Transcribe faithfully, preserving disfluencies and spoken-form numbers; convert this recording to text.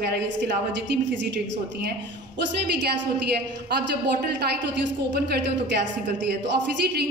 वगैरह, इसके अलावा जितनी भी फिजी ड्रिंक्स होती हैं उसमें भी गैस होती है। आप जब बॉटल टाइट होती है उसको ओपन करते हो तो गैस निकलती है। तो आप फिजी ड्रिंक।